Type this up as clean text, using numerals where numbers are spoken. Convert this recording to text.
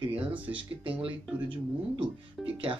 Crianças que tenham leitura de mundo, que quer